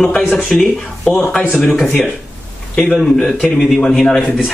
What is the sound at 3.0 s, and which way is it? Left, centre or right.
A man's voice, centre.